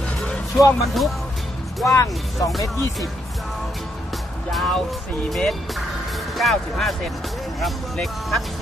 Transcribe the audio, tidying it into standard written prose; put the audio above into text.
ช่วงบรรทุก กว้าง2เมตร20 ยาว 4 เมตร 95 เซนนะครับเหล็กคัด